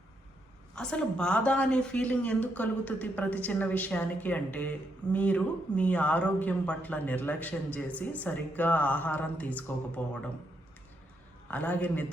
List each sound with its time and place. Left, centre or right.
0.8 s speech: centre
11.5 s speech: centre